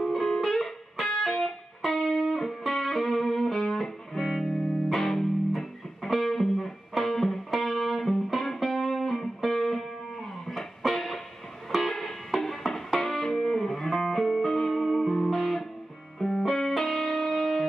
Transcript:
(no speech)